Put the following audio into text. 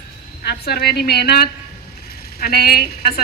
આપ સર્વેની મહેનત અને આ.